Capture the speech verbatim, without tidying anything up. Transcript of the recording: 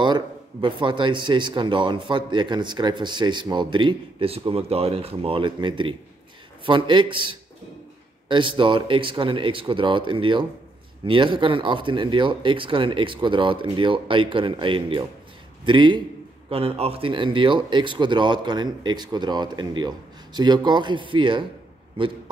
Bevat hy ses kan daarin vat. Jy kan dit skryf as ses maal drie. Dis hoekom ek daai ding gemaal het met drie. Van x is daar x kan in x kwadraat indeel, nege kan in agttien indeel, x kan in x kwadraat indeel, y kan in y indeel. drie kan in agttien indeel, x kwadraat kan in x kwadraat indeel. So jou K G V moet